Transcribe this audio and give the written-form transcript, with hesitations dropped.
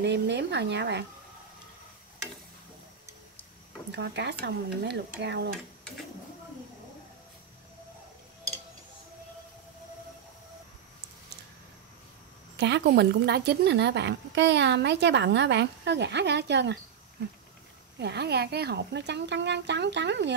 Nêm nếm thôi nha các bạn. Mình kho cá xong mình mới luộc rau luôn. Cá của mình cũng đã chín rồi nè các bạn. Cái mấy trái bần á bạn, nó gã ra hết trơn à. Gã ra cái hột nó trắng trắng trắng trắng trắng như.